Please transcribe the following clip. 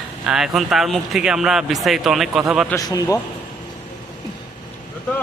এখন তার মুখ থেকে আমরা বিস্তারিত অনেক কথাবার্তা শুনবো।